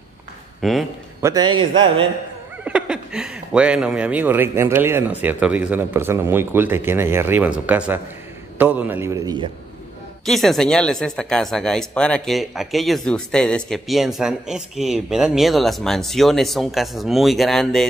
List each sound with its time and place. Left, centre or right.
0.6 s a man's voice: centre
1.2 s speech: centre
2.6 s speech: centre
10.2 s speech: centre